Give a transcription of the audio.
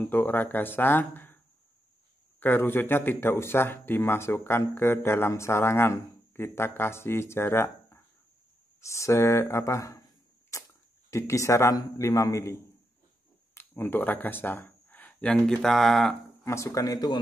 Untuk ragasa, kerucutnya tidak usah dimasukkan ke dalam sarangan. Kita kasih jarak di kisaran 5 mili untuk ragasa. Yang kita masukkan itu